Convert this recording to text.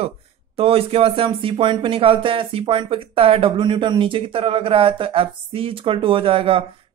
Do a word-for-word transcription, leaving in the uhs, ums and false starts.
तो इसके बाद से हम सी पॉइंट पे निकालते हैं। सी पॉइंट पे कितना है, डब्ल्यू न्यूटन नीचे की तरह लग रहा है, तो F C equal to हो जाएगा।